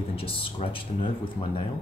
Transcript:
Even just scratch the nerve with my nail.